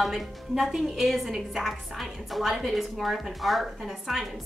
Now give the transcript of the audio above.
Nothing is an exact science. A lot of it is more of an art than a science.